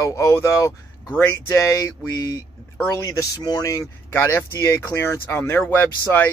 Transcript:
Though, great day. We early this morning got FDA clearance on their website.